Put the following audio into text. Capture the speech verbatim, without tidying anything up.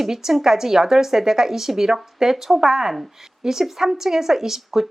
이십이 층까지 여덟 세대가 이십일억대 초반, 이십삼 층에서 이십구